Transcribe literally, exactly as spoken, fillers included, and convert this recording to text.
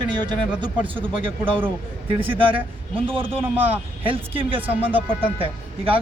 ಯೋಜನೆ ರದ್ದುಪಡಿಸೋದ್ರ ಬಗ್ಗೆ ಕೂಡ ಅವರು ತಿಳಿಸಿದ್ದಾರೆ. ಮುಂದುವರೆದು ನಮ್ಮ ಹೆಲ್ತ್ ಸ್ಕೀಮ್ಗೆ ಸಂಬಂಧಪಟ್ಟಂತೆ ಈಗಾಗಲೇ.